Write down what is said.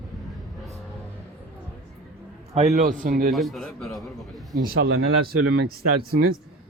Hayırlı olsun diyelim. Maçlara hep beraber bakacağız. İnşallah neler söylemek istersiniz?